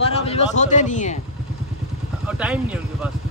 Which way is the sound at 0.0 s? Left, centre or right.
Centre.